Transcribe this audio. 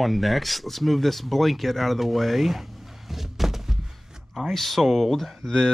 One next, let's move this blanket out of the way. I sold this.